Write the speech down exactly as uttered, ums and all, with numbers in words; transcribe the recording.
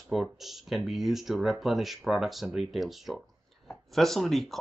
Can be used to replenish products in retail store. Facility.